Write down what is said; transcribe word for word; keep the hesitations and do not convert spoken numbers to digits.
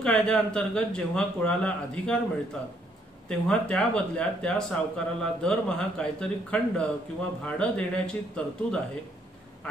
कायद्याअंतर्गत जेव्हा कुळाला अधिकार मिळतात तेव्हा त्या बदल्यात त्या सावकाराला दरमहा काहीतरी खंड किंवा भाडं देण्याची तरतूद आहे.